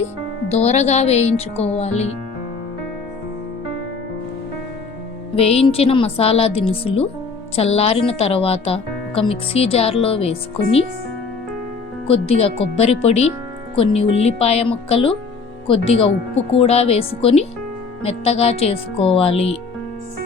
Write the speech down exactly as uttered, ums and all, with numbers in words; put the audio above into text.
దోరగా వేయించుకోవాలి. వేయించిన మసాలా దినుసులు చల్లారిన తర్వాత ఒక మిక్సీ జార్లో వేసుకొని కొద్దిగా కొబ్బరి పొడి, కొన్ని ఉల్లిపాయ ముక్కలు, కొద్దిగా ఉప్పు కూడా వేసుకొని మెత్తగా చేసుకోవాలి.